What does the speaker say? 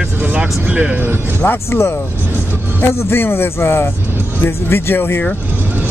The locks of love. Locks of love. That's the theme of this video here.